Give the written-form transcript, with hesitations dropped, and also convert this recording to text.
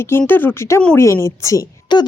কিন্তু রুটিটা মুড়িয়ে নিচ্ছি। তো।